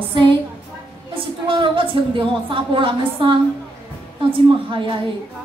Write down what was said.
生，彼是拄仔好我穿著吼查埔人的衫，到这马害啊嘿。